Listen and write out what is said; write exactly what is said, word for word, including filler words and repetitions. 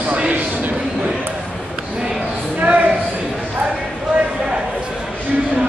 Saints.